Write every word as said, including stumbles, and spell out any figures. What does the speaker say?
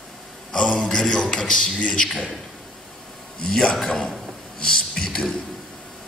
А он горел, как свечка, яком сбитым.